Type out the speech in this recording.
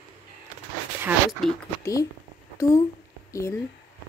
Harus diikuti to, in,